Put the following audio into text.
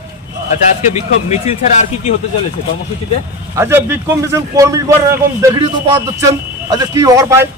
আচ্ছা, আজকে বিক্ষোভ মিছিল ছাড়া আর কি কি হতে চলেছে কর্মসূচিতে? আজ বিক্ষোভ মিছিল কর্মী এখন দেখি তো পাওয়া যাচ্ছেন আজ কি হওয়ার পায়।